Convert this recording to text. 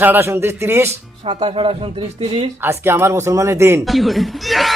28, 29, 30। 27, 28, 29, 30। আজকে আমার মুসলমানের দিন।